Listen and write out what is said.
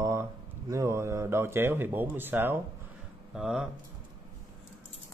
Nếu đo chéo thì 46. Đó.